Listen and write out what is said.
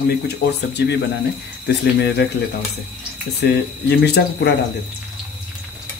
हमें कुछ और सब्जी भी बनाना है, तो इसलिए मैं रख लेता हूँ इसे। इसे ये मिर्चा को पूरा डाल देता हूँ।